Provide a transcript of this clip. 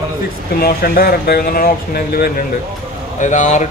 Sixth motion direct drive എന്നുള്ള option ഇതിൽ വരുന്നുണ്ട്. അതായത് 6.